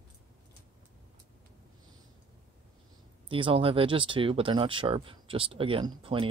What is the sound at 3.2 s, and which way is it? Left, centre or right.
Speech, centre.